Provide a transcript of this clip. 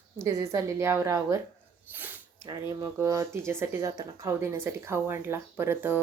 त्याची चाललेली आवरावर. आणि मग तिच्यासाठी जाताना खाऊ देण्यासाठी खाऊ आणला परत.